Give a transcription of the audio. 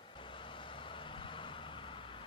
(no speech)